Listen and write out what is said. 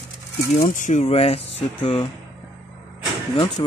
If you want to rest